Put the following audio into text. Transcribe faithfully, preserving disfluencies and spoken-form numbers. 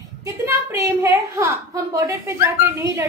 कितना प्रेम है। हाँ, हम बॉर्डर पे जाकर नहीं लड़।